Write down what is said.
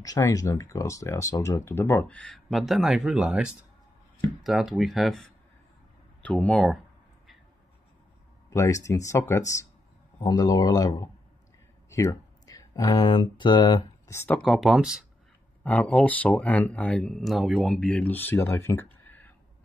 Change them because they are soldered to the board. But then I realized that we have two more placed in sockets on the lower level here, and the stock opamps are also, and I now you won't be able to see that, I think.